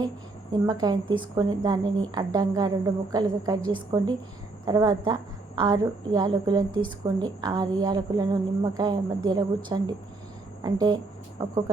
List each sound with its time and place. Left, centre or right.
0.7 s a woman's voice: centre